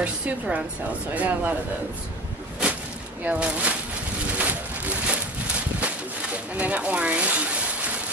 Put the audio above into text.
Super on sale, so I got a lot of those. Yellow. And then an orange.